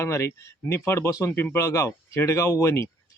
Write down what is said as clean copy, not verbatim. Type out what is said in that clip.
लागणार आहे. निफाड, बसवंत पिंपळगाव, खेडगाव, वणी.